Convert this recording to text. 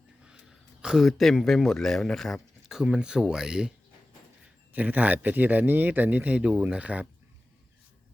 คือเต็มไปหมดแล้วนะครับ คือมันสวย จะถ่ายไปทีละนิดแต่นิดให้ดูนะครับ